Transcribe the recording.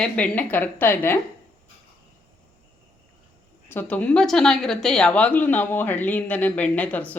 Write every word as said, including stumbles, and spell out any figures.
ಬೆಣ್ಣೆ ಕರಗ್ತಾ ಇದೆ. ಸೊ ತುಂಬ ಚೆನ್ನಾಗಿರುತ್ತೆ. ಯಾವಾಗಲೂ ನಾವು ಹಳ್ಳಿಯಿಂದನೇ ಬೆಣ್ಣೆ ತರಿಸೋದು.